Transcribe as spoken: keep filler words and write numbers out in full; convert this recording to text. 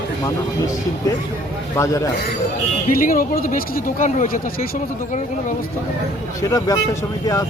মানুষ নিশ্চিন্তে বাজারে আসতে পারে। বিল্ডিংয়ের ওপরে তো বেশ কিছু দোকান রয়েছে, তা সেই সমস্ত দোকানের কোনো ব্যবস্থা? সেটা ব্যবসা সমিতি।